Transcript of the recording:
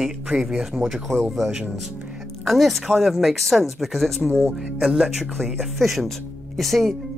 The previous Moducoil versions. And this kind of makes sense because it's more electrically efficient. You see,